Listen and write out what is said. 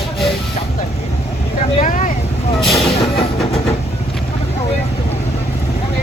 จำได้